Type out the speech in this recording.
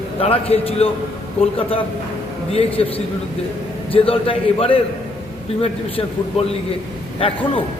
তারা খেলছিল কলকাতার ডিএইচএফসির বিরুদ্ধে, যে দলটা এবারের premier division football লিগে এখনও।